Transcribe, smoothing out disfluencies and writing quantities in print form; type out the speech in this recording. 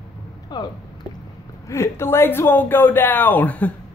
Oh. The legs won't go down.